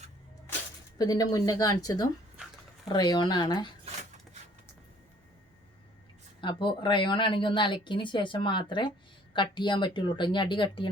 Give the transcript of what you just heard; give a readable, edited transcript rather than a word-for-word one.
അപ്പോൾ ഇതിന്റെ മുന്നേ കാണിച്ചതും റയോണാണ്. അപ്പോൾ റയോൺ ആണെങ്കിൽ ഒന്ന് അലക്കിന് ശേഷം മാത്രമേ കട്ട് ചെയ്യാൻ പറ്റുള്ളൂ കേട്ടോ. ഇനി അടി കട്ട്.